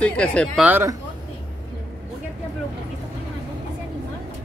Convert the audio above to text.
Sí que se para. Oye, tía, pero ¿por qué está tan grandote ese animal?